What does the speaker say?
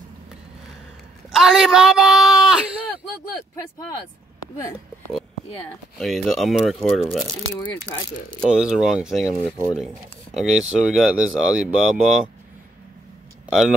Alibaba! Hey, look, look, look. Press pause. What? Yeah. Okay, so I'm gonna record it. I mean, we're gonna try to. Oh, this is the wrong thing I'm recording. Okay, so we got this Alibaba. I don't know.